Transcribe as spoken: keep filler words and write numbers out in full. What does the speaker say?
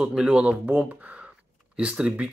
Миллионов бомб, истребителей.